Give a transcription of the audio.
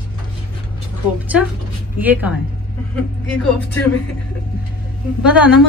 खोपचा ये कहाँ है? ये खोपचे में। बताना।